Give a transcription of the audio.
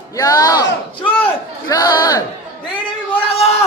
야! 준! 준! 내 이름이 뭐라고?